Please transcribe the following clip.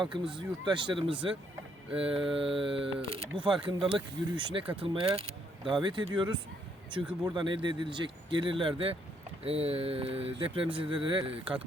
Halkımızı, yurttaşlarımızı bu farkındalık yürüyüşüne katılmaya davet ediyoruz. Çünkü buradan elde edilecek gelirler de depremzedelere katkı.